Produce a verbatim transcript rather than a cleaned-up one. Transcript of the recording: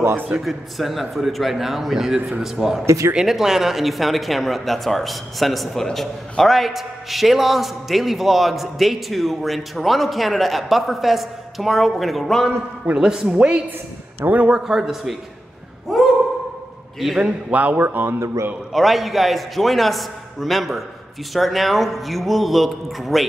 If you could send that footage right now, we yeah. need it for this vlog. If you're in Atlanta and you found a camera, that's ours. Send us the footage. All right, Chalosse Daily Vlogs, day two. We're in Toronto, Canada at Bufferfest. Tomorrow, we're gonna go run, we're gonna lift some weights, and we're gonna work hard this week. Woo! Even while we're on the road. All right, you guys, join us. Remember, if you start now, you will look great.